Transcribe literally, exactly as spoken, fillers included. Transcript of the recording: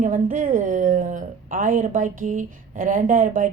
வந்து ஆயிரம் ரூபாய்க்கு, ரெண்டாயிரம் ரூபாய்க்கு.